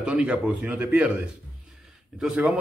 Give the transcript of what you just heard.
Tónica, porque si no te pierdes. Entonces vamos.